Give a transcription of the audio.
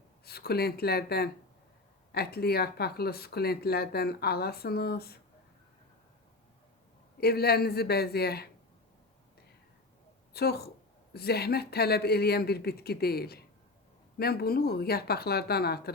Sukulentlərdən, ətli yarpaqlı sukulentlərdən alasınız. Evlərinizi bəzəyə. Çox zəhmət tələb eləyən bir bitki deyil. Mən bunu yarpaqlardan artıram.